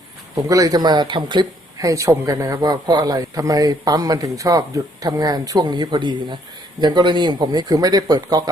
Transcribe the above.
ผมก็เลยจะมาทำคลิปให้ชมกันนะครับว่าเพราะอะไรทำไมปั๊มมันถึงชอบหยุดทำงานช่วงนี้พอดีนะ อย่างกรณีของผมนี่คือไม่ได้เปิดก๊อก